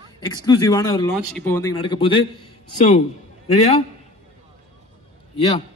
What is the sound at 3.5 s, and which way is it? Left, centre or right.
Speech, centre.